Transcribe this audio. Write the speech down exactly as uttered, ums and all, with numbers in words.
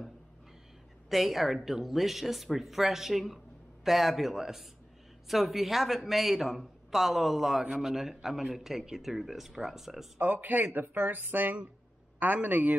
They are delicious, refreshing, fabulous. So if you haven't made them, follow along. I'm gonna I'm gonna take you through this process. Okay, the first thing I'm gonna use.